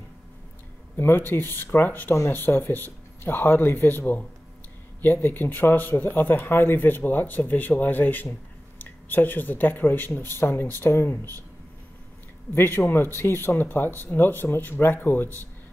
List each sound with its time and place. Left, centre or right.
0.9 s speech: left
12.5 s speech: left